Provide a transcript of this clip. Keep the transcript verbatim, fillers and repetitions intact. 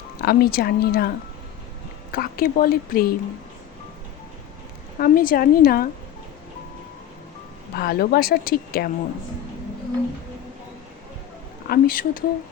আমি জানি না কাকে বলে প্রেম, আমি জানি না ভালোবাসা ঠিক কেমন। আমি শুধু।